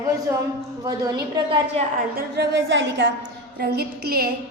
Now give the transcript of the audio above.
Ribosome व दोन्ही प्रकारच्या आंतरद्रव्य जालिका, रंगीत क्ले.